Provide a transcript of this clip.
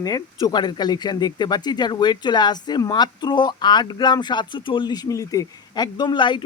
চোকারের collection দেখতে পাচ্ছি, যার ওয়েট চলে আসছে মাত্র 8 গ্রাম 740 মিলিতে, একদম লাইট।